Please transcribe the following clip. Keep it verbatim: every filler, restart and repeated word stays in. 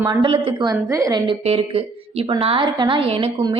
மண்டலத்துக்கு வந்து ரெண்டு பேருக்கு. இப்போ நான் இருக்கேன்னா எனக்குமே.